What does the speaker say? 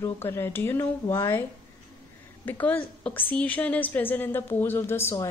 Grow कर रहा है। Do you know why? Because oxygen is present in the pores of the soil.